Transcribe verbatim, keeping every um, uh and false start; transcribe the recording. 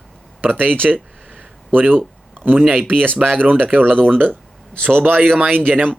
പ്രത്യേകിച്ച് ഒരു മുൻ I P S ബാക്ക്ഗ്രൗണ്ടൊക്കെ ഉള്ളതുകൊണ്ട് സ്വാഭാവികമായും ജനം.